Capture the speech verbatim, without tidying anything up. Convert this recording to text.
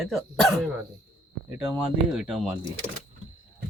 তাই তো? দুটোই মাদি। এটাও মাদি, ওইটাও মাদি।